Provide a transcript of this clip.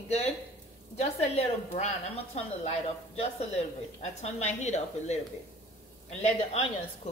Good. Just a little brown. I'm gonna turn the light off just a little bit. I turn my heat off a little bit and let the onions cook.